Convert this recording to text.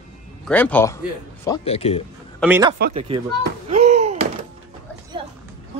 Grandpa? Yeah. Fuck that kid. I mean, not fuck that kid, but.